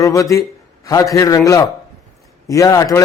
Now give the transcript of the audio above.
करोडपती हा खेळ रंगला. या आठवड्यात.